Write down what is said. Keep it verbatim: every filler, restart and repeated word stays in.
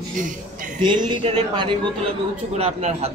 দেড় লিটারের পানির বোতল আমি উঁচু করে আপনার হাত।